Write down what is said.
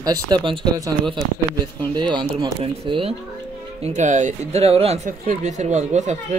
Harshita Panchakarla channel కూడా subscribe చేసుకోండి అందరూ మా ఫ్రెండ్స్. ఇంకా ఇద్దరు ఎవరు అన్సబ్స్క్రైబ్ చేశారు, వాళ్ళు కూడా సబ్స్క్రైబ్.